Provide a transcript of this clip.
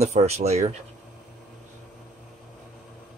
The first layer.